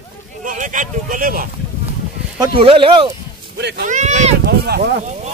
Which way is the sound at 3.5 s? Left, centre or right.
Right.